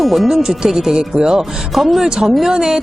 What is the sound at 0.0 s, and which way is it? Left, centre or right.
A woman's voice, centre.